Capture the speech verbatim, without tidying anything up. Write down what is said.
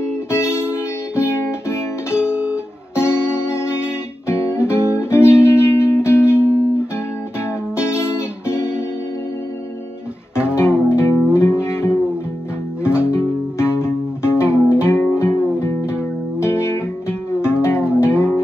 (no speech)